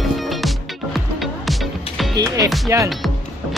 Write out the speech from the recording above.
TF yan.